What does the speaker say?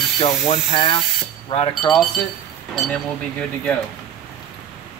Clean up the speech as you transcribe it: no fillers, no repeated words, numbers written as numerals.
Just go one pass right across it, and then we'll be good to go.